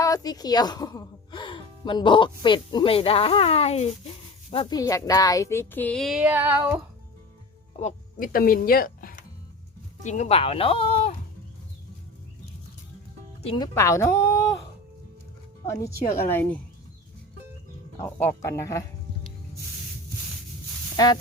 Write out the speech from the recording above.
เอาสีเขียว มันบอกเป็ดไม่ได้ ว่าพี่อยากได้สีเขียว บอกวิตามินเยอะ จริงหรือเปล่าเนาะ จริงหรือเปล่าเนาะ อันนี้เชือกอะไรนี่ เอาออกก่อนนะคะ